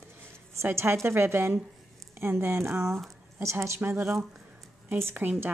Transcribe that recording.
So I tied the ribbon, and then I'll attach my little ice cream dot.